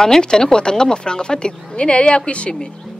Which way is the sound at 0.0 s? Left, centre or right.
Centre.